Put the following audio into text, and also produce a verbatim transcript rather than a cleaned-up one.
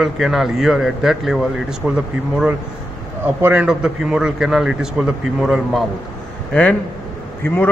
Canal here at that level, it is called the femoral upper end of the femoral canal, it is called the femoral mouth. And femoral.